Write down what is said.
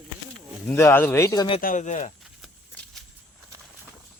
இந்த அது வெயிட் கம்மியாக தான் வருது.